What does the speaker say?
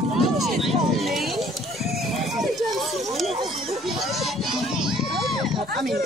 I mean.